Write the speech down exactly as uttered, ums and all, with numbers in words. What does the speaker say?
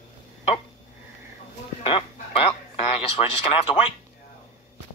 Oh. Oh, well, I guess we're just gonna have to wait.